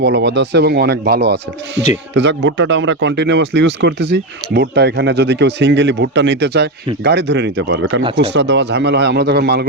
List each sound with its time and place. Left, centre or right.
0.0 s speech: right